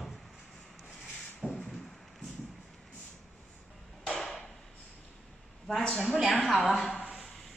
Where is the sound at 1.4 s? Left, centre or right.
Centre.